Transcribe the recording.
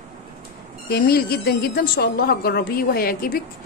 جميل جدا جدا، ان شاء الله هتجربيه وهيعجبك.